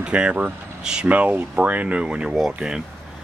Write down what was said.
Camper. Smells brand new when you walk in.